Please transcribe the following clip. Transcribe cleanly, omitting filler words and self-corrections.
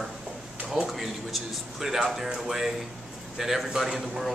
The whole community, which is put it out there in a way that everybody in the world